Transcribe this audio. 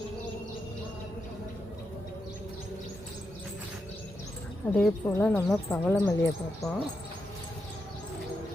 அதே போல் நம்ம பவளமல்லியை பார்ப்போம்.